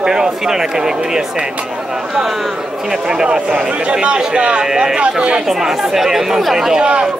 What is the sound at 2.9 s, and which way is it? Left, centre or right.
A man's voice, centre.